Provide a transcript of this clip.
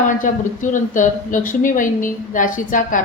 मृत्यूनंतर लक्ष्मीबाईंनी झाशीचा.